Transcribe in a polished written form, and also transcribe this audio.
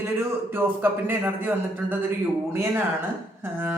ഇതിലൊരു two of കപ്പിന്റെ energy വന്നിട്ടുണ്ട്. അതൊരു യൂണിയനാണ്.